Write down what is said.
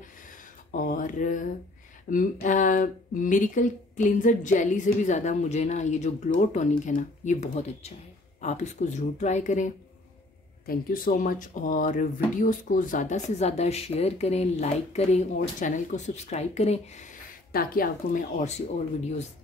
और miracle cleanser jelly से भी ज़्यादा मुझे ना ये जो ग्लो टॉनिक है ना, ये बहुत अच्छा है। आप इसको ज़रूर ट्राई करें। Thank you so much. और वीडियोस को ज़्यादा से ज़्यादा शेयर करें, लाइक करें और चैनल को सब्सक्राइब करें ताकि आपको मैं और से और वीडियोस।